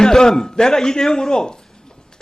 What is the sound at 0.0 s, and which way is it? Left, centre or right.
A man's voice, centre.